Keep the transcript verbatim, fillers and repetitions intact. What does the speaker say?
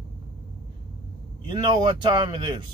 You know what time it is.